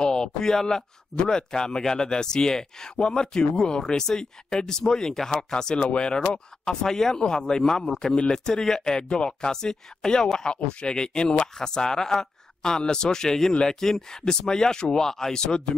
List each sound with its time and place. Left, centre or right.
0.0 s speech: centre